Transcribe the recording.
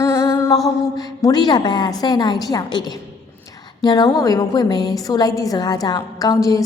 မဟုတ်ဘူး၊မုဒိတာပန်းက10နာရီထိအောင်အိပ်တယ်။မျက်လုံးကိုပင်မဖွင့်ဘဲဆိုလိုက်သည့်စကားကြောင့်ကောင်းချင်း။